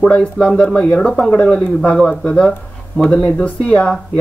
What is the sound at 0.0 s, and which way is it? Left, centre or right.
Speech, centre.